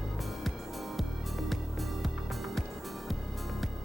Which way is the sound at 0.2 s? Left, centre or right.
Centre.